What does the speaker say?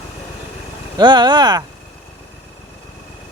เออเออ